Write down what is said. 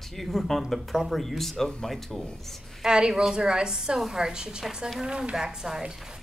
You on the proper use of my tools. Addie rolls her eyes so hard she checks on her own backside.